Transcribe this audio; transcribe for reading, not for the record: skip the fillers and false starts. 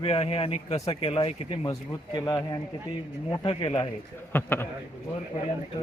आहे आणि कसं केलं आहे, किती मजबूत केलं आहे आणि किती मोठं केलं आहे वरपर्यंत.